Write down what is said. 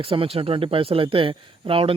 సంబంధించినటువంటి పైసలు అయితే రావడం.